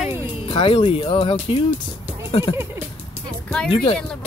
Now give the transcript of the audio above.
Kylie. Oh, how cute. It's Kyrie and LeBron.